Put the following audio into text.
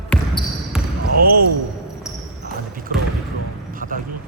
어우. 아, 근데 미끄러워, 미끄러워. 바닥이.